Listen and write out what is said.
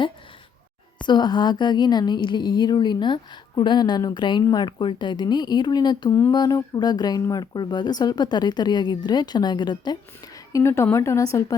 So ಹಾಗಾಗಿ ನಾನು ಇಲ್ಲಿ ಈರುಳ್ಳಿನ ಕೂಡ ನಾನು ಗ್ರೈಂಡ್ ಮಾಡ್ಕೊಳ್ತಾ ಇದ್ದೀನಿ. ಈರುಳ್ಳಿನ ತುಂಬಾ ಕೂಡ ಗ್ರೈಂಡ್ ಮಾಡ್ಕೊಳ್ಬಾರ್ದು, ಸ್ವಲ್ಪ ತರಿ ತರಿಯಾಗಿದ್ದರೆ ಚೆನ್ನಾಗಿರುತ್ತೆ. ಇನ್ನು ಟೊಮೆಟೊನ ಸ್ವಲ್ಪ